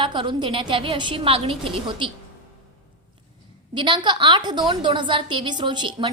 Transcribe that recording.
करून देण्यात यावी अशी मागणी केली होती. दिनांक 8/2/2023 रोजी.